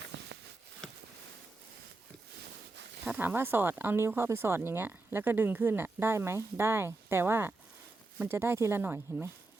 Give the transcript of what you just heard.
ถ้าถามว่าสอดเอานิ้วเข้าไปสอดอย่างเงี้ย แล้วก็ดึงขึ้นอ่ะ ได้ไหมได้ แต่ว่า มันจะได้ทีละหน่อยเห็นไหม